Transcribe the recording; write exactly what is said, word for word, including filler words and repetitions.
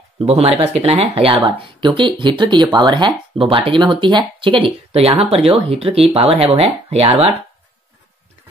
वो हमारे पास कितना है, हजार वाट, क्योंकि हीटर की जो पावर है वो वाटेज में होती है, ठीक है जी। तो यहाँ पर जो हीटर की पावर है वो है हजार वाट।